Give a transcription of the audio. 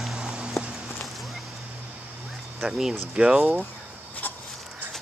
That means go.